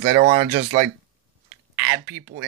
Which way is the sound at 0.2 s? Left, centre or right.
Right.